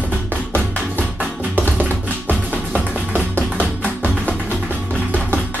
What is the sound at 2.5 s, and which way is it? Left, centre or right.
Music, right.